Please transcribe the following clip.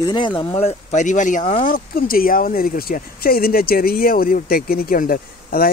ഇതിനെ നമ്മൾ പരിപാലിക്കുക, ആർക്കും ചെയ്യാവുന്ന ഒരു കൃഷിയാണ്. പക്ഷേ ഇതിന്റെ ചെറിയ ഒരു ടെക്നിക്കുണ്ട്. അതായത്.